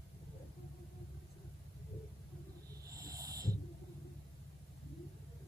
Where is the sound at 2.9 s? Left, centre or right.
Centre.